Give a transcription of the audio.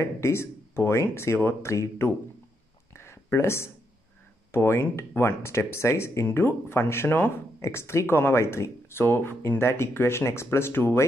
It is 0.032 plus 0.1 step size into function of x3 comma y3. So in that equation x plus 2y